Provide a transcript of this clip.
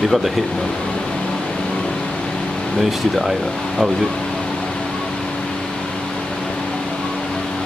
Lift up the head now. Then you see the eye. How is it?